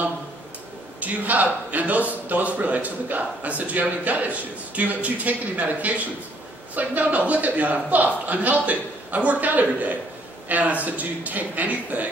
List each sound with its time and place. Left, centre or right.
1.0 s a man's voice: right